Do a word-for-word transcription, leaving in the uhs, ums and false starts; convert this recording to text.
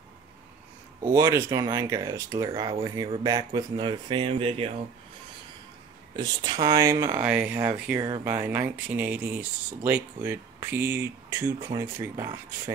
What is going on, guys? Iowa here. We're back with another fan video. This time I have here my nineteen eighties Lakewood P two twenty-three box fan.